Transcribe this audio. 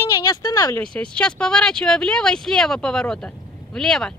Не останавливайся. Сейчас поворачивай влево и слева поворота. Влево.